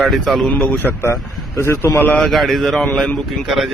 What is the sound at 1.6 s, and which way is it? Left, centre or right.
Speech, left.